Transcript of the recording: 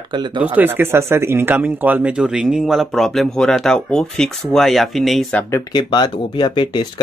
कर लेता हूँ। दोस्तों इसके साथ साथ इनकमिंग कॉल में जो रिंगिंग वाला प्रॉब्लम हो रहा था वो फिक्स हुआ या फिर नहीं इस अपडेट के बाद, वो भी आप टेस्ट कर।